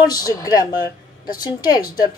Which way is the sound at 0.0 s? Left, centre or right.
Centre.